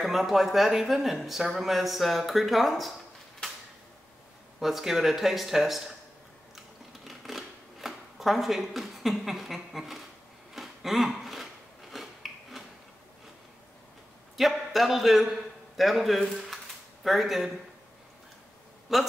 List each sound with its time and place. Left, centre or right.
0.0 s speech: centre
4.6 s speech: centre
7.1 s a sound: centre
11.9 s filing: centre
14.3 s a man's voice: centre
18.9 s speech: centre